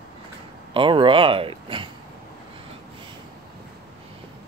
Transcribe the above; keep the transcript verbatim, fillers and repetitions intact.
All right.